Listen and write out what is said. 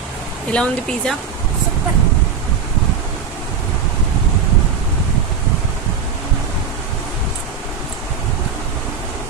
ఎలా ఉంది pizza? Super.